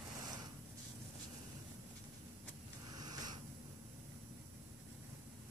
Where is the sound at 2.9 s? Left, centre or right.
Centre.